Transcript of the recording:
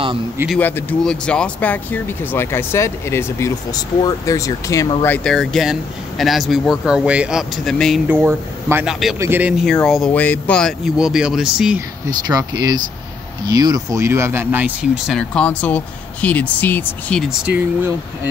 You do have the dual exhaust back here because, like I said, it is a beautiful Sport. There's your camera right there again. And as we work our way up to the main door, might not be able to get in here all the way, but you will be able to see this truck is beautiful. You do have that nice huge center console, heated seats, heated steering wheel,